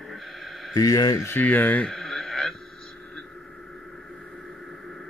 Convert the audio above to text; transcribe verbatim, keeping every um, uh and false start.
He ain't, she ain't.